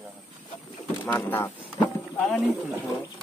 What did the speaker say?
Mantap. Tangan iki.